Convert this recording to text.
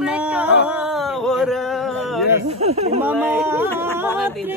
हो र।